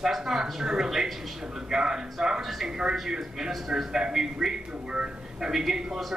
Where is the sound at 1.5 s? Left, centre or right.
Centre.